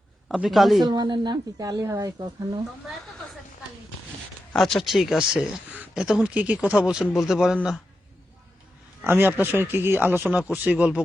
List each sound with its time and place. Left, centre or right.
0.4 s speech: centre
0.9 s a woman's voice: right
1.6 s speech: right
4.5 s speech: centre
9.0 s speech: right